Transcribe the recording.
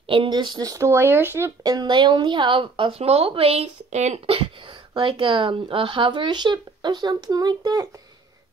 And this destroyer ship, and they only have a small base and like a hover ship or something like that.